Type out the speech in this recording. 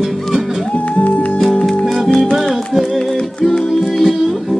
Happy birthday to you.